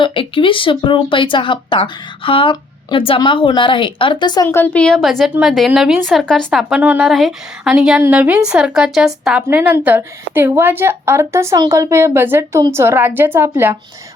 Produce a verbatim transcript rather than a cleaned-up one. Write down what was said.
एकवीसशे रुपयेचा हप्ता हा जमा होणार आहे. अर्थसंकल्पीय बजेटमध्ये नवीन सरकार स्थापन होणार आहे आणि या नवीन सरकारच्या स्थापनेनंतर तेव्हा जे अर्थसंकल्पीय बजेट तुमचं राज्याचं आपल्या.